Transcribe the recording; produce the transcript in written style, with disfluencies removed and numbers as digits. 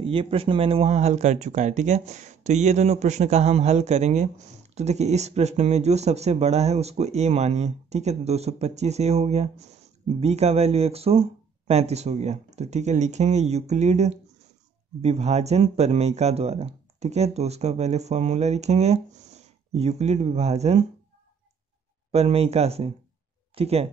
ये प्रश्न मैंने वहाँ हल कर चुका है, ठीक है। तो ये दोनों प्रश्न का हम हल करेंगे। तो देखिए इस प्रश्न में जो सबसे बड़ा है उसको ए मानिए, ठीक है। तो 225 ए हो गया, बी का वैल्यू 135 हो गया। तो ठीक है, लिखेंगे यूक्लिड विभाजन प्रमेयिका द्वारा, ठीक है। तो उसका पहले फॉर्मूला लिखेंगे यूक्लिड विभाजन प्रमेयिका से, ठीक है।